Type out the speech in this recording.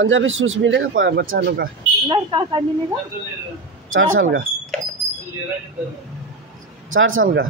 Punjabi shoes मिलेगा बच्चा लोग का? लड़का का मिलेगा। 4 साल का, 4 साल का।